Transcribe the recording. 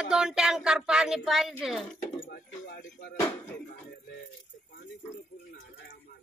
दोन टँकर पाणी पाहिजे.